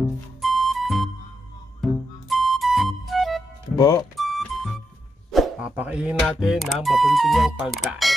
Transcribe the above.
Ito po. Papakainin natin ng paborito niyang pagkain.